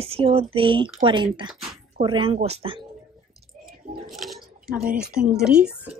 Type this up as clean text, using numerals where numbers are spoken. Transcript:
Precio de 40, correa angosta. A ver, está en gris.